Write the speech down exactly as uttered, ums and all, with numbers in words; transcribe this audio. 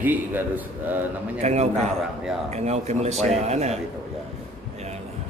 Gi ga uh, namanya Kangau ke orang ya. Kangau ke Malaysia na. Itu, ya. Ya lah.